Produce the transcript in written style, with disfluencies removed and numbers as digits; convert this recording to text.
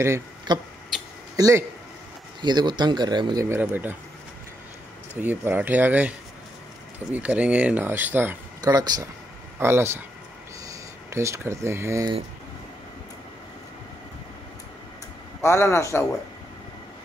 मेरे कब ले, ये देखो तंग कर रहा है मुझे मेरा बेटा। तो ये पराठे आ गए, तो अभी करेंगे नाश्ता कड़क सा आला सा, टेस्ट करते हैं। आला नाश्ता हुआ है।